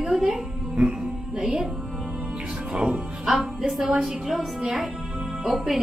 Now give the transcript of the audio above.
Go there? Mm-mm. Not yet? It's closed. Oh, that's the one she closed, right? Open.